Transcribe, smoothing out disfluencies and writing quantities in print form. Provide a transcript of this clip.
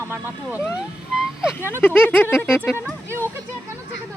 আমার মাথায় অত নেই। কেন তোকে ছেড়ে রেখেছে কেন? এ ওকে কেন ছেড়ে?